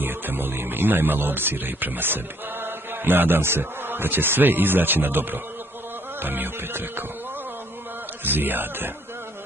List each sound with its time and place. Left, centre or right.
0.0 s speech: right
8.2 s speech: right